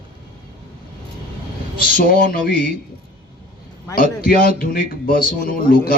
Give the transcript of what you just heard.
100 નવી અત્યાધુનિક બસોનું.